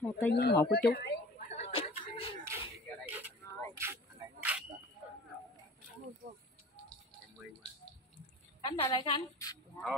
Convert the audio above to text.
Tới viếng mộ của chú. Khánh ra đây Khánh.